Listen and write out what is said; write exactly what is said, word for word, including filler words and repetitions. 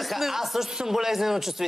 Аз също съм болезнено чувствителен.